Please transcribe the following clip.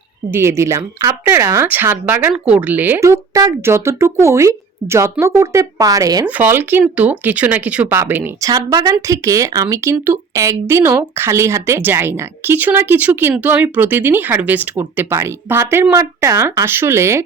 দিয়ে দিলাম। আপনারা ছাদ বাগান করলে টুকটাক যতটুকুই যত্ন করতে পারেন, ফল কিন্তু কিছু না কিছু পাবেনই। ছাদ বাগান থেকে আমি কিন্তু একদিনও খালি হাতে যাই না, কিছু না কিছু কিন্তু আমি প্রতিদিনই হারভেস্ট করতে পারি। ভাতের মাঠটা আসলে